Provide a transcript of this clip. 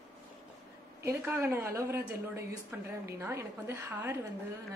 எதுக்காக நான் aloe vera ஜெல்லோட use பண்ணுறேன் அப்படின்னா, எனக்கு வந்து ஹேர் வந்து